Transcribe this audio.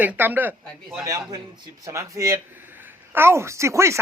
ต็งต่ำเด้อ พ่อแหลมเพิ่นสิสมัครเฟซ เอ้า สิคุย